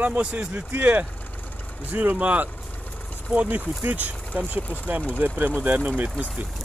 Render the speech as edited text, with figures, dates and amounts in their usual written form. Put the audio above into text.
Odpravljamo se iz Litije oziroma Spodnjih Hotič, tam še posnem muzej premoderne umetnosti.